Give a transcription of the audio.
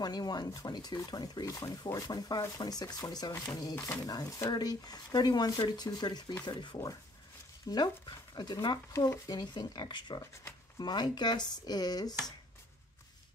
21, 22, 23, 24, 25, 26, 27, 28, 29, 30, 31, 32, 33, 34. Nope, I did not pull anything extra. My guess is